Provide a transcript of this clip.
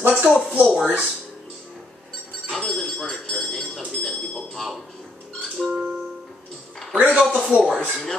Let's go with floors. Other than furniture, name something that people polish. We're going to go with the floors. You never.